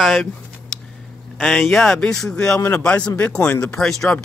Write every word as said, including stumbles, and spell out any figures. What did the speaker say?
And yeah, basically I'm gonna buy some Bitcoin. The price dropped.